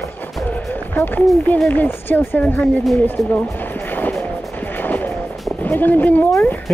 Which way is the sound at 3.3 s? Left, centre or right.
Left.